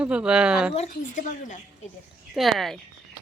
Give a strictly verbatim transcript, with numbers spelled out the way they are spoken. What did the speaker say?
বাবা, আর খুঁজতে পারবে না এদের। তাই।